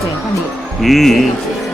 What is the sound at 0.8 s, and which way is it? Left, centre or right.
Speech, centre.